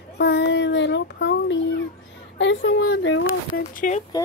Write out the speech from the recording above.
My Little Pony. I just wonder what friendship.